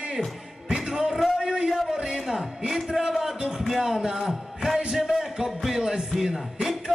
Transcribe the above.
Під горою яворина і трава духмяна, хай живе кобила Зіна і.